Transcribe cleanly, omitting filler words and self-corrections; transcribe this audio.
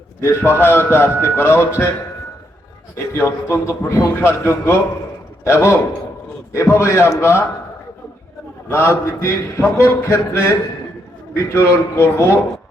যে সহায়তা আজকে করা হচ্ছে এটি অত্যন্ত প্রশংসার যোগ্য এবং এভাবেই আমরা রাজনীতির সকল ক্ষেত্রে বিচরণ করব।